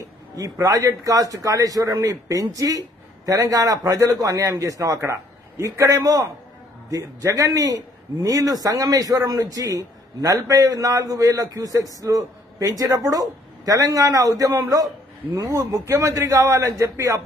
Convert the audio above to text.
ఈ project cost కాళేశ్వరంని పెంచి తెలంగాణ ప్రజలకు అన్యాయం చేసినావు అక్కడ. ఇక్కడేమో జగన్ని నీళ్లు సంగమేశ్వరం నుంచి 44,000 క్యూసెక్స్లు పెంచినప్పుడు తెలంగాణ ఉద్యమంలో నువ్వు ముఖ్యమంత్రి కావాలని చెప్పి.